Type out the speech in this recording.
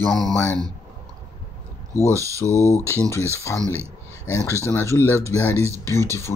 Young man who was so keen to his family. And Christian Atsu left behind this beautiful.